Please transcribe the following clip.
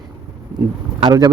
আরও যাবে।